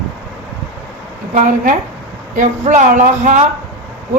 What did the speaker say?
பாருங்கள் எவ்வளோ அழகாக.